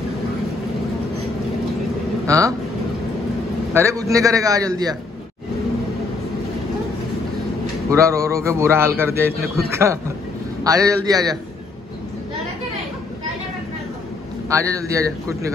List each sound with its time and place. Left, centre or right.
2.2 s speech: centre
3.7 s a man's voice: centre
7.9 s a man's voice: centre
14.5 s a man's voice: centre